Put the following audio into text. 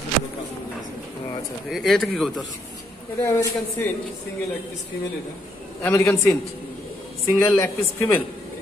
আচ্ছা, এটা কি কবুতর? এটা American Saint, single এক পিস ফিমেল। এটা American Saint, single এক পিস ফিমেল।